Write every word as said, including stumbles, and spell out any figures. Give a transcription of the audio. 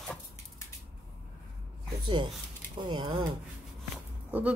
그치? 콩이야. 너도.